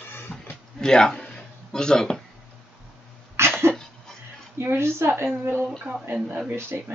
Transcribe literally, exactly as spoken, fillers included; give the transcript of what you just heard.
Yeah. What's up? You were just out in the middle of a com- in, of your statement.